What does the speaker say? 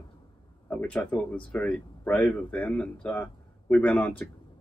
which I thought was very brave of them. And we went on to